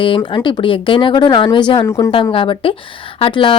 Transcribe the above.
అంటే ఇప్పుడు ఎగ్ అయినా కూడా నాన్ వెజే అనుకుంటాం కాబట్టి అట్లా.